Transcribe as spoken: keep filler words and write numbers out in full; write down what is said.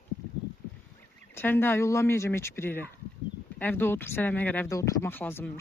Sen daha yollamayacağım hiçbir yere. Evde otur sen eğer evde oturmak lazımmış.